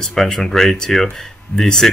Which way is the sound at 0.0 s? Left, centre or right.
Centre.